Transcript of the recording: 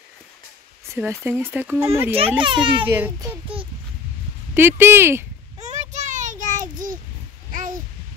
Sebastián está con María, él se divierte. ¡Titi!